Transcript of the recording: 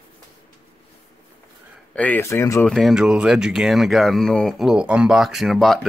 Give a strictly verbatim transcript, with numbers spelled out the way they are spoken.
Hey, it's Angelo with Angelo's Edge again. I got a little, little unboxing. I bought